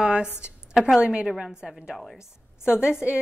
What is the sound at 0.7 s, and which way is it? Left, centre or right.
Speech, centre.